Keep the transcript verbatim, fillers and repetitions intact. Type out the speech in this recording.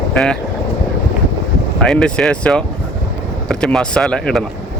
ഏ അതിന്റെ ശേഷം കുറച്ച് മസാല ഇടണം.